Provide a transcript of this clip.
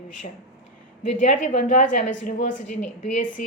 છે. વિદ્યાર્થી વનરાજ એમએસ યુનિવર્સિટીની બીએસસી.